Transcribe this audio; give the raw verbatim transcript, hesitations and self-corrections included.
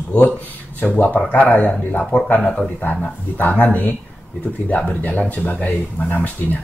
Sebuah perkara yang dilaporkan atau ditangani itu tidak berjalan sebagaimana mestinya.